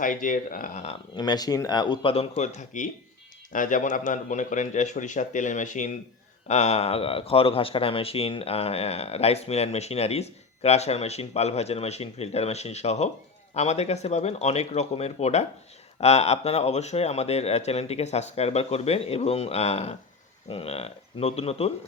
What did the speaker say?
সাইজের মেশিন উৎপাদন করে থাকি। যেমন আপনার মনে করেন যে সরিষার তেলের মেশিন, খড় ও ঘাস কাটা machine, rice mill and machineries, crusher machine, pulverizer machine, filter machine সহ আমাদের কাছে পাবেন অনেক রকমের প্রোডাক্ট। আপনারা অবশ্যই আমাদের চ্যানেলটিকে সাবস্ক্রাইবার করবেন এবং নতুন নতুন।